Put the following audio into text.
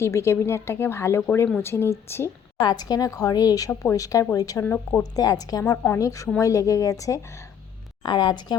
TV ক্যাবিনেটটাকে ভালো করে মুছে নিচ্ছি। আজকে না ঘরে এসব পরিষ্কার পরিচ্ছন্ন করতে আজকে আমার অনেক সময় লেগে গেছে। আর আজকে।